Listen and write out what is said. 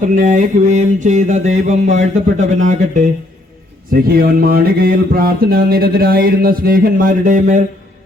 അയക്കുകയും ചെയ്ത ദൈവം വാഴ്ത്തപ്പെട്ടവനാകട്ടെ. സെഹിയോൻ മാളികയിൽ പ്രാർത്ഥന നിരതരായിരുന്ന സ്നേഹന്മാരുടെ മേൽ